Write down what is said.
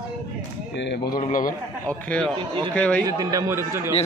ଇଏ ବହୁତ ବଡ଼ ବ୍ଲଗର। ଅକ୍ଷୟ, ଅକ୍ଷୟ ଭାଇ। ତିନିଟା ମୁହଁ ଦେଖୁଛନ୍ତି। ଇଏ।